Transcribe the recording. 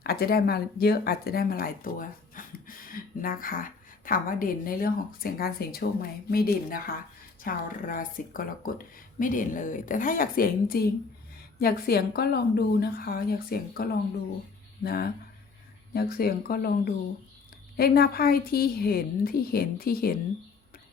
อาจจะได้มาเยอะอาจจะได้มาหลายตัว นะคะ ถามว่าเด่นในเรื่องของเสียงการเสี่ยงโชคไหมไม่เด่นนะคะ ชาวราศีกรกฎไม่เด่นเลย แต่ถ้าอยากเสี่ยงจริงๆ อยากเสี่ยงก็ลองดูนะคะ อยากเสี่ยงก็ลองดูนะ อยากเสี่ยงก็ลองดู เลขหน้าไพ่ที่เห็นที่เห็นที่เห็น